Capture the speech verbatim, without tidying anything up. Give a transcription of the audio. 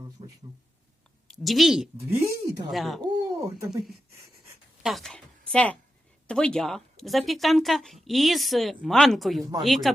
Смачну. Дві. Дві, так. Да. О, та ми. Так, це твоя запіканка із манкою З манкою. І.